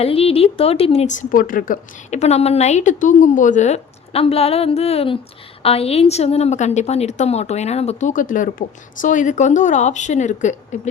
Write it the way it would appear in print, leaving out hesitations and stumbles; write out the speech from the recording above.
LED 30 minutes போட்டிருக்கு. இப்போ நம்ம நைட்டு தூங்கும்போது நம்மளால் வந்து ஏஞ்சி வந்து நம்ம கண்டிப்பாக நிறுத்த மாட்டோம். ஏன்னா நம்ம தூக்கத்தில் இருப்போம். ஸோ இதுக்கு வந்து ஒரு ஆப்ஷன் இருக்குது. எப்படி?